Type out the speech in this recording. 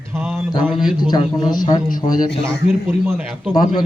তার মানে হচ্ছে 4 15 60, 6,000 টাকা। লাভের পরিমাণ এত বাদ।